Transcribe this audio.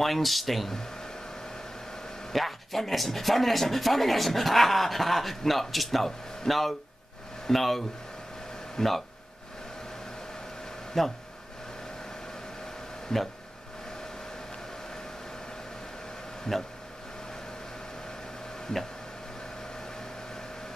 Weinstein. Ah, feminism, feminism, feminism. Ah, ah. No, just no. No, no, no. No. No. No. No.